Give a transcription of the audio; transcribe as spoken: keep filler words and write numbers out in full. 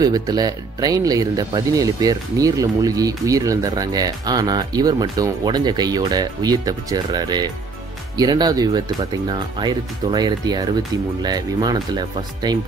விபத்துல ட்ரெயின்ல இருந்த பதினேழு பேர் நீர்ல மூழ்கி உயிரிழந்துடுறாங்க. ஆனா இவர் மட்டும் உடஞ்ச கையோட உயிர் தப்பிச்சிடுறாரு. இரண்டாவது விபத்து பார்த்தீங்கன்னா ஆயிரத்தி தொள்ளாயிரத்தி அறுபத்தி மூணுல விமானத்துல ஃபர்ஸ்ட் டைம்.